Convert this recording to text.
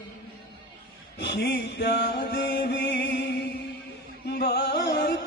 Sita Devi.